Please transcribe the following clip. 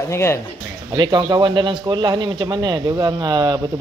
Kan? Habis kawan-kawan dalam sekolah ni macam mana? Dia orang betul.